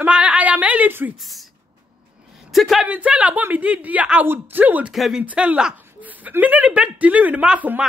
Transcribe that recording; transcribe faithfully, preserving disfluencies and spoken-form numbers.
My, I am illiterate. Ti Kevin Taylor bɔ me di dia, I will deal with Kevin Taylor. Me ne ne bɛ deal with mouth.